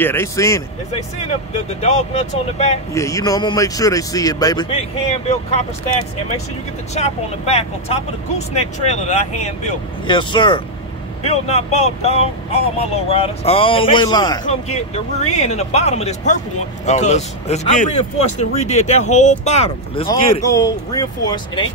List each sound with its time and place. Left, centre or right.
0.0 s a man's voice: centre
1.8 s speech: left
2.9 s a man's voice: centre
6.9 s speech: left
14.4 s a man's voice: left